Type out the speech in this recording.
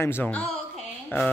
Zone. Oh, okay.